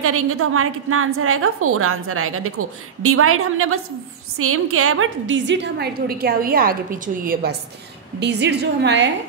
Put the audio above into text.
करेंगे तो हमारा कितना आंसर आएगा, 4 आंसर आएगा। देखो डिवाइड हमने बस सेम किया है, बट डिजिट हमारी थोड़ी क्या हुई है, आगे पीछे हुई है, बस डिजिट जो हमारे।